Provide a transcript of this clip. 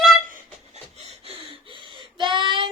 Ben.